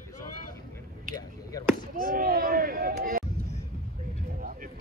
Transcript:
Yeah, you gotta win.